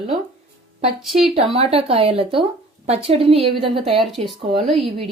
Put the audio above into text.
పచ్చి టమాటా కాయలతో పచ్చడిని ఏ విధంగా తయారు చేసుకోవాలో ఈ వీడియో.